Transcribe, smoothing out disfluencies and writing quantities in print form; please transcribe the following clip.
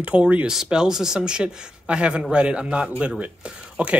Inventory or spells or some shit. I haven't read it. I'm not literate. Okay.